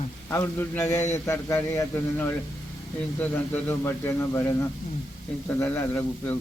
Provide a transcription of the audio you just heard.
ಅವ್ರ ದುಡ್ಡಿನಾಗೆ ತರಕಾರಿ ಅಥವಾ ಇಂಥದ್ದು ಅಂಥದ್ದು ಬಟ್ಟೆನೋ ಬರೆನೋ ಇಂಥದ್ದೆಲ್ಲ ಅದ್ರಾಗ ಉಪಯೋಗ.